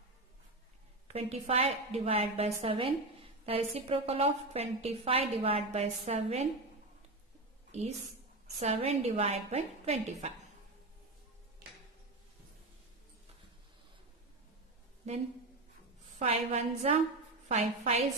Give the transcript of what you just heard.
25 divided by 7. The reciprocal of 25 divided by 7 is 7 divided by 25. Then 5 ones are 5 5.